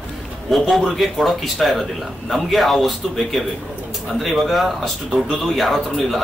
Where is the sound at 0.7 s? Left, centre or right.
Centre.